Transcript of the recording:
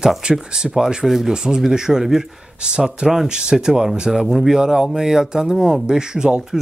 Kitapçık sipariş verebiliyorsunuz. Bir de şöyle bir satranç seti var mesela. Bunu bir ara almaya yeltendim ama 500-600